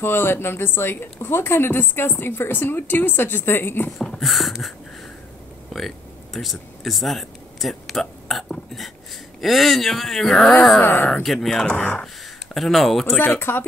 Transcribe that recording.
Toilet, and I'm just like, what kind of disgusting person would do such a thing? Wait, there's a... Is that a dip? Get me out of here. I don't know, it looked like a copy?